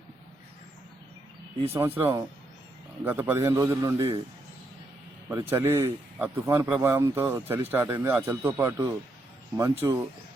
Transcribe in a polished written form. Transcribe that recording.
ఈ సంవత్సరం గత 15 రోజుల నుండి మరి చలి, ఆ తుఫాను ప్రభావంతో చలి స్టార్ట్ అయింది. ఆ చలితో పాటు మంచు.